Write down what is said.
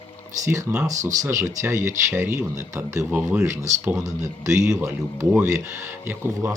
Всіх нас усе життя є чарівне та дивовижне, сповнене дива, любові, яку, власне,